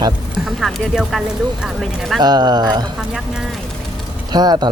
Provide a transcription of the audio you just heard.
ครับ คำถามเดียวๆกันเลยลูกอ่ะเป็นยังไงบ้าง กับความยากง่าย ถ้าตอน